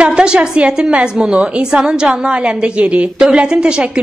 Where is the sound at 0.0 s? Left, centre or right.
Centre.